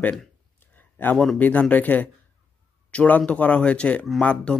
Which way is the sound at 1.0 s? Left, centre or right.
Left.